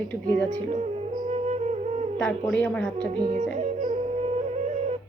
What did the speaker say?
একটু ভেজা ছিল, তারপরেই আমার হাতটা ভেঙে যায়।